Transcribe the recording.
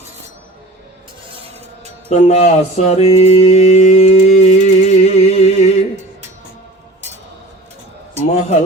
Dhanasari.